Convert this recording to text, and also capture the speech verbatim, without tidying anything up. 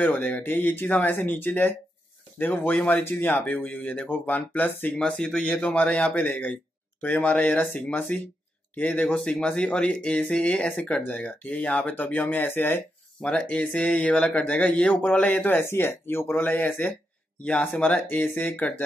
हो जाएगा, ठीक है। ये चीज़ हम ऐसे नीचे ले आए, देखो वही हमारी चीज़ यहाँ पे हुई हुई है, देखो one plus sigma सी, तो ये तो हमारा यहाँ पे रहेगा ही, तो ये हमारा ये रहा सिग्मा सी, ठीक है। देखो सिग्मा सी और ये ए से ए ऐसे कट जाएगा, ठीक है। यहाँ पे तभी हमें ऐसे आए, हमारा ए से ये वाला कट जाएगा, ये ऊपर वाला ये तो ऐसी है, ये ऊपर वाला ये ऐसे, यहाँ से हमारा ए से ए कट जाएगा।